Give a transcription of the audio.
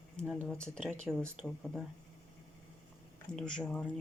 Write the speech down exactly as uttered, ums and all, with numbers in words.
На двадцять третє листопада. Дуже гарні.